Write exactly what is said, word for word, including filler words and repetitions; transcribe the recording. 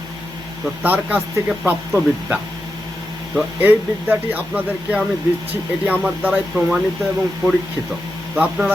তো তার কাছ থেকে প্রাপ্ত বিদ্যা। তো এই বিদ্যাটি আপনাদেরকে আমি দিচ্ছি, এটি আমার দ্বারাই প্রমাণিত এবং পরীক্ষিত। তো আপনারা।